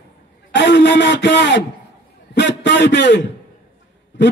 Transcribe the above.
أينما كان، في الطيبة. في.